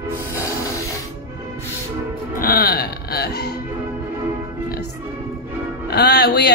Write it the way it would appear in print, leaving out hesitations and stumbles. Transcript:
We